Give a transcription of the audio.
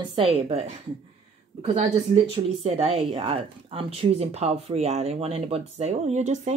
Say it, but because I just literally said, hey, I'm choosing pile 3. I didn't want anybody to say, oh, you're just saying.